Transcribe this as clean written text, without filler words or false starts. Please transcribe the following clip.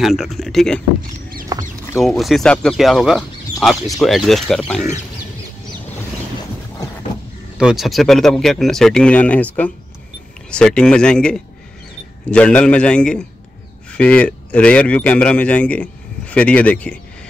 ध्यान रखना है, ठीक है। तो उसी हिसाब का क्या होगा, आप इसको एडजस्ट कर पाएंगे। तो सबसे पहले तो आपको क्या करना है, सेटिंग में जाना है। इसका सेटिंग में जाएंगे, जर्नल में जाएंगे, फिर rear view camera में जाएंगे, फिर ये देखिए।